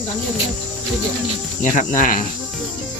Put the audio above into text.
เนี่ยครับหน้า